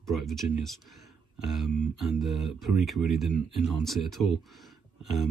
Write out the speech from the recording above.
Bright Virginias, and the Parica really didn't enhance it at all.